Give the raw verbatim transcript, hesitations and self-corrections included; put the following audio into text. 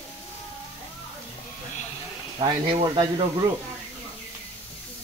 કાંઈ નહીં બોલતા જુદો ગુરુ.